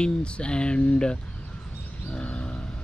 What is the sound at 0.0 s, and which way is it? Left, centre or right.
Speech, left.